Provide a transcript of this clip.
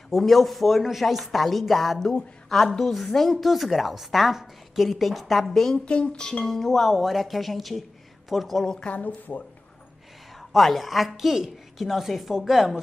O meu forno já está ligado a 200 graus, tá? Que ele tem que estar bem quentinho a hora que a gente for colocar no forno. Olha, aqui que nós refogamos.